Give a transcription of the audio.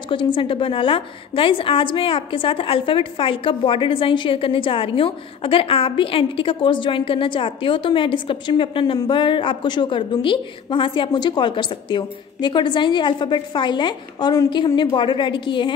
Coaching centre Barnala. Guys, आज मैं आपके साथ अल्फ़ाबेट फाइल का border design share करने जा रही हूँ। अगर आप भी एनटीटी का कोर्स ज्वाइन करना चाहते हो तो मैं डिस्क्रिप्शन में अपना नंबर आपको शो कर दूंगी, वहाँ से आप मुझे कॉल कर सकते हो। देखो डिज़ाइन, ये अल्फ़ाबेट फाइल है और उनके हमने बॉर्डर रेडी किए हैं।